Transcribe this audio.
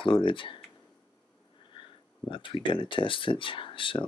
Included, but we're gonna test it. So.